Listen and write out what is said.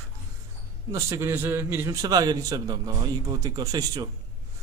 No szczególnie, że mieliśmy przewagę liczebną, no ich było tylko 6.